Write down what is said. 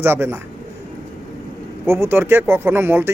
যাবে না। কবুতরকে কখনো মল্টিং।